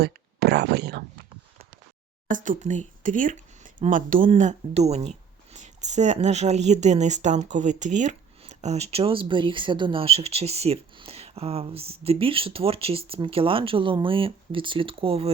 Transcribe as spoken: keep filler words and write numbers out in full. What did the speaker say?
Правильно. Наступний твір «Мадонна Доні». Це, на жаль, єдиний станковий твір, що зберігся до наших часів. Здебільшу творчість Мікеланджело ми відслідковуємо.